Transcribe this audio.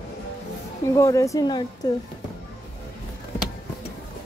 이거 레진 아트.